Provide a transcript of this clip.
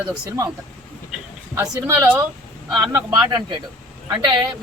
ఒక సినిమా ఉంటుంది. ఆ సినిమాలో అన్న ఒక మాట అంటాడు, అంటే.